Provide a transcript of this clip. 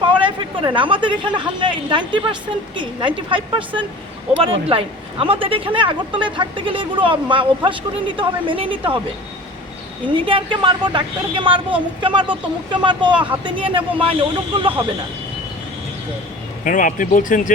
পাওয়ার effect করে না। আমাদের এখানে 90% কি 95% ওভারহেড লাইন। আমাদের এখানে আগরতলায় থাকতে গেলে এগুলো অভ্যাস করে নিতে হবে, মেনে নিতে হবে। ইঞ্জিনিয়ারকে মারবো, ডাক্তারকে মারবো, অমুককে মারবো, তমুককে মারবো, হাতে নিয়ে নেবো মাইনে, ওইরকম করলে হবে না। ম্যাডাম, আপনি বলছেন যে।